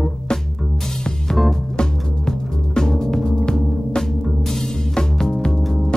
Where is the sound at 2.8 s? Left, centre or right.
Centre.